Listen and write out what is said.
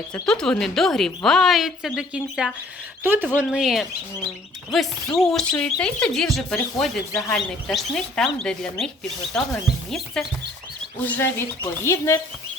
Тут вони догріваються до кінця, тут вони висушуються і тоді вже переходять в загальний пташник, там, де для них підготовлене місце уже відповідне.